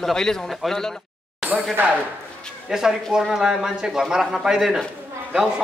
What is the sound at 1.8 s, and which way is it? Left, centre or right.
Speech, right.